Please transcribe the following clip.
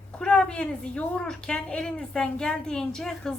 Kurabiyenizi yoğururken elinizden geldiğince hızlı